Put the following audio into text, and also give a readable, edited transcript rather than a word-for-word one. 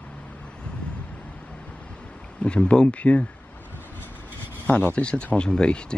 Dat is een boompje. Ah, dat is het wel zo'n beetje.